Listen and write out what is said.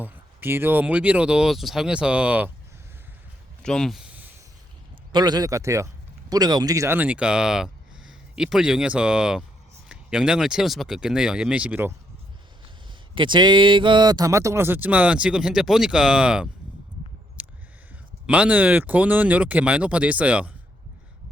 비료, 물비료도 좀 사용해서 좀 걸러줘야 될 것 같아요. 뿌리가 움직이지 않으니까 잎을 이용해서 영양을 채울 수밖에 없겠네요. 엽면시비로. 제가 다 맞던 걸 썼지만 지금 현재 보니까 마늘 고는 이렇게 많이 높아져 있어요.